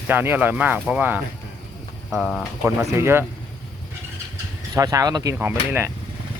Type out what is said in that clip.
เจ้านี้อร่อยมาก เพราะว่า คนมาซื้อเยอะ เช้าๆก็ต้องกินของแบบนี้แหละ